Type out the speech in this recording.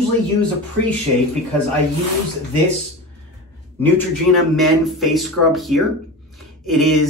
Usually use a pre-shave because I use this Neutrogena Men Face Scrub here. It is